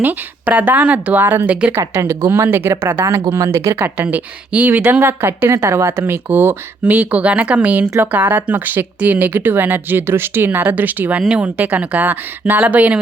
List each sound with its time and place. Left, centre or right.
0.0 s speech: right
1.2 s speech: right
2.0 s speech: right
3.8 s speech: right
4.1 s speech: right
4.7 s speech: right
5.5 s speech: right
6.8 s speech: right
7.9 s speech: right
8.1 s speech: right
11.3 s speech: right